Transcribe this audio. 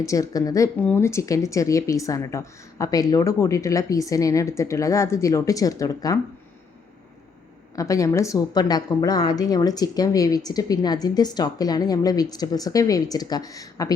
ചേർക്കുന്നത് 3 ചിക്കന്റെ ചെറിയ പീസാണ് കേട്ടോ. അപ്പോൾ എല്ലോട് കൂടിയിട്ടുള്ള പീസ് തന്നെയാണ് എടുത്തിട്ടുള്ളത്. അത് ഇതിലോട്ട് ചേർത്ത് കൊടുക്കാം. അപ്പോൾ നമ്മൾ സൂപ്പ് ഉണ്ടാക്കുമ്പോൾ ആദ്യം നമ്മൾ ചിക്കൻ വേവിച്ചിട്ട് പിന്നെ അതിന്റെ സ്റ്റോക്കിലാണ് നമ്മൾ വെജിറ്റബിൾസൊക്കെ വേവിച്ചെടുക്കുക. അപ്പോൾ